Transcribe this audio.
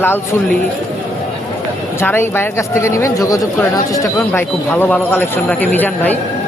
লাল চুল্লি। যারাই ভাইয়ের কাছ থেকে নেবেন যোগাযোগ করে নেওয়ার চেষ্টা করুন। ভাই খুব ভালো ভালো কালেকশন রাখে মিজান ভাই।